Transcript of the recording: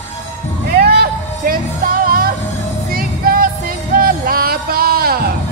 哎呀，全烧啊，single single 喇叭。